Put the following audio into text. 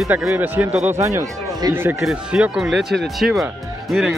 Que vive 102 años y se creció con leche de chiva. Miren.